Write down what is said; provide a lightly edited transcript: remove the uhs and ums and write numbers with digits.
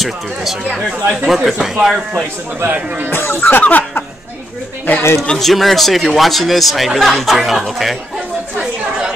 Through this, okay? Work with me. Fireplace in the back room. And Jim Irsay, if you're watching this, I really need your help, okay?